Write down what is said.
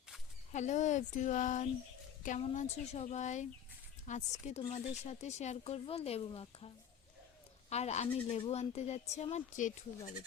Hello everyone, কেমন আছো সবাই? আজকে তোমাদের সাথে শেয়ার করব লেবু মাখা। আর আমি লেবু আনতে যাচ্ছি আমার জেঠুর বাড়িতে।